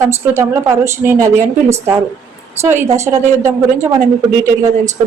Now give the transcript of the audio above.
సంస్కృతంలో పరుషిణి నది అని పిలుస్తారు. సో ఈ దశరథ యుద్ధం గురించి మనం ఇప్పుడు డీటెయిల్గా తెలుసుకుందాం.